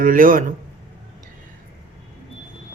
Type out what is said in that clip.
લેવાનું.